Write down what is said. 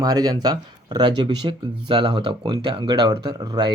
महाराजांचा राज्याभिषेक झाला होता? कोणत्या गडावर? तर.